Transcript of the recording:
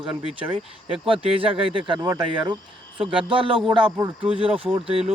కనిపించేవి. ఎక్కువ తేజాకి అయితే కన్వర్ట్ అయ్యారు. సో గద్వాల్లో కూడా అప్పుడు 2043లు.